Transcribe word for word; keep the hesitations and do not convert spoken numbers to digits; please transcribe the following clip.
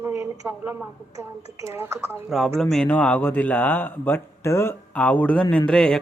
ಏನು ಪ್ರಾಬ್ಲಮ್ ಆಗುತ್ತಾ ಅಂತ ಕೇಳಕ್ಕೆ ಕಾಲ್. ಪ್ರಾಬ್ಲಮ್ ಏನೂ ಆಗೋದಿಲ್ಲ, ಬಟ್ ಆ ಹುಡುಗನ್ ಅಂದರೆ.